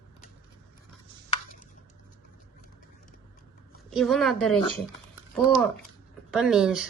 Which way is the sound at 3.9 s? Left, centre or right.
Centre.